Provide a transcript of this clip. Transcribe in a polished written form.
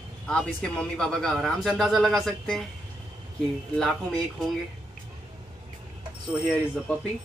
आप इसके mummy papa का आराम से अंदाज़ा लगा सकते हैं कि लाखों में एक होंगे। So here is the puppy.